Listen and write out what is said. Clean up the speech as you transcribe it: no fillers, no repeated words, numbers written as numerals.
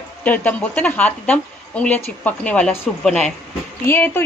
एकदम बोलते ना हाथ एकदम उंगलियां चिपकने वाला सूप बनाए। ये तो।